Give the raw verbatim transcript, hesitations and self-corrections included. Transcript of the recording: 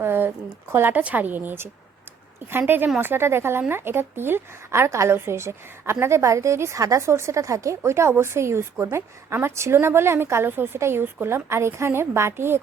খোলাটা ছাড়িয়ে নিয়েছি। এখানটায় যে মশলাটা দেখালাম না, এটা তিল আর কালো সর্ষে। আপনাদের বাড়িতে যদি সাদা সর্ষেটা থাকে ওইটা অবশ্যই ইউজ করবেন, আমার ছিল না বলে আমি কালো সর্ষেটা ইউজ করলাম। আর এখানে বাটি।